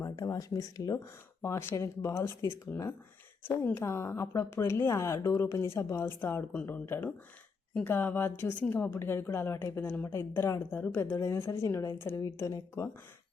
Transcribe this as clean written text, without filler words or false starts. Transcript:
Washing మిషన్లో wash చేయడానికి balls తీసుకున్నా. సో ఇంకా అప్పుడప్పుడు వెళ్ళి ఆ డోర్ ఓపెన్ చేసి ఆ బాల్స్తో ఆడుకుంటూ ఉంటాడు. ఇంకా వాడు చూసి ఇంకా మా బుడ్డిగాడికి కూడా అలవాటు అయిపోయింది అనమాట. ఇద్దరు ఆడతారు, పెద్దోడైనా సరే చిన్నోడైనా సరే వీటితోనే ఎక్కువ.